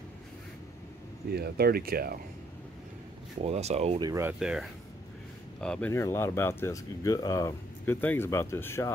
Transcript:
Yeah, 30 cal. Boy, that's an oldie right there. I've been hearing a lot about this, good things about this shot.